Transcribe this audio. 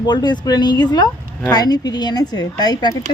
বল্টু স্কুলে নিয়ে গেছিল, খায়নি, ফিরিয়ে এনেছে, তাই প্যাকেটটা।